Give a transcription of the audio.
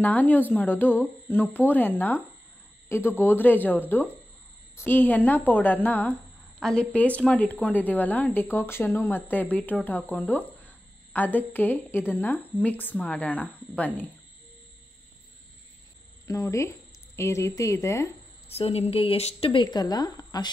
ನಾನು ಯೂಸ್ ಮಾಡೋದು ನುಪೂರ್ ಹೆನ್ನ, ಇದು ಗೋದ್ರೇಜ್ ಅವ್ರದ್ದು. ಈ ಹೆನ್ನ ಪೌಡರ್ನ ಅಲ್ಲಿ ಪೇಸ್ಟ್ ಮಾಡಿ ಇಟ್ಕೊಂಡಿದ್ದೀವಲ್ಲ, ಡಿಕಾಕ್ಷನ್ನು ಮತ್ತು ಬೀಟ್ರೋಟ್ ಹಾಕ್ಕೊಂಡು ಅದಕ್ಕೆ ಇದನ್ನು ಮಿಕ್ಸ್ ಮಾಡೋಣ ಬನ್ನಿ. ನೋಡಿ ಈ ರೀತಿ ಇದೆ. ಸೊ ನಿಮಗೆ ಎಷ್ಟು ಬೇಕಲ್ಲ.